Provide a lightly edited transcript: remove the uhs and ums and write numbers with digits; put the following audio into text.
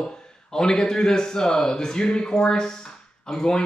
I want to get through this Udemy course. I'm going